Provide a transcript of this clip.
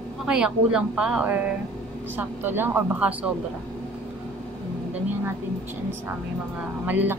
O kaya kulang pa or sakto lang or baka sobra. Damihan natin dyan sa may mga malalaki.